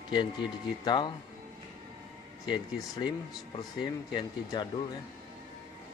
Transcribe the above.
Qianqi digital, Qianqi Slim, Super Slim, Qianqi jadul ya.